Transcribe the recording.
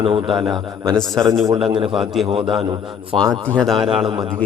തആല മനസ്സറിഞ്ഞുകൊണ്ട് അങ്ങനെ ഫാത്തിഹ ഓതാനും ഫാത്തിഹ ധാരാളം.